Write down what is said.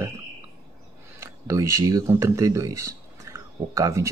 2 GB com 32. O K22.